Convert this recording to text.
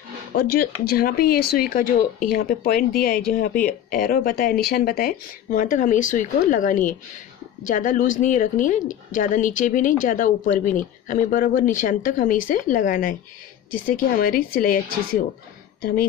और जो जहाँ पे ये सुई का जो यहाँ पे पॉइंट दिया है, जो यहाँ पे एरो बताया, निशान बताया, वहाँ तक हमें इस सुई को लगानी है। ज़्यादा लूज़ नहीं रखनी है, ज़्यादा नीचे भी नहीं, ज़्यादा ऊपर भी नहीं, हमें बराबर निशान तक हमें इसे लगाना है, जिससे कि हमारी सिलाई अच्छी से हो। तो हमें।